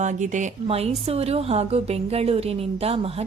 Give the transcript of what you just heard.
ಆಗಿದೆ. ಮೈಸೂರು ಹಾಗೂ ಬೆಂಗಳೂರಿನಿಂದ.